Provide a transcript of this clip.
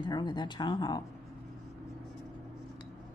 头给它缠好。